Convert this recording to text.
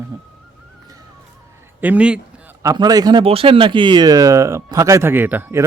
এমনি আপনারা এখানে বসেন নাকি ফাঁকাই থাকে এটা?